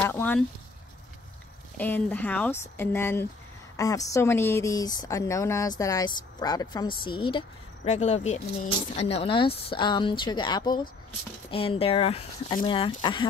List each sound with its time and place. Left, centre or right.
0.0 s speech: centre
1.8 s speech: centre